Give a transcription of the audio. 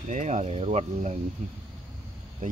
នេះអត់រត់ឡើង។